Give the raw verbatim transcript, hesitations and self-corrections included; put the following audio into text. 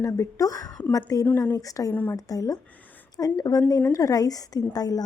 ಬಿಟ್ಟು ಮತ್ತೇನು ನಾನು ಎಕ್ಸ್ಟ್ರಾ ಏನೂ ಮಾಡ್ತಾಯಿಲ್ಲ. And ಒಂದೇನಂದ್ರೆ rice ತಿಂತಾಯಿಲ್ಲ.